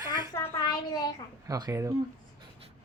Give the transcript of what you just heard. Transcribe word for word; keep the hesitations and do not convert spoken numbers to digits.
ตามสบายไปเลยค่ะ โอเคลูก